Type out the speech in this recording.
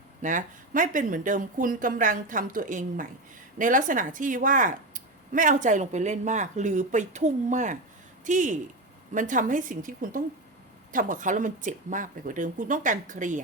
นะไม่เป็นเหมือนเดิมคุณกำลังทำตัวเองใหม่ ในลักษณะที่ว่า ไม่เอาใจลงไปเล่นมาก หรือไปทุ่มมาก ที่มันทำให้สิ่งที่คุณต้อง ทำกับเขาแล้วมันเจ็บมากไปกว่าเดิม คุณต้องการเคลียร์